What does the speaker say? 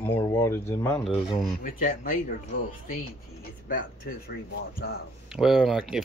More wattage than mine does on. Which that meter's a little stingy. It's about 2 or 3 watts off. Well, if